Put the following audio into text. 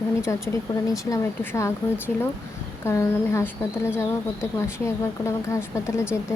একটুখানি চচ্চড়ি করে নিয়েছিলাম, একটু শাক হয়েছিল, কারণ আমি হাসপাতালে যাবো, প্রত্যেক মাসে একবার করে আমাকে হাসপাতালে যেতে।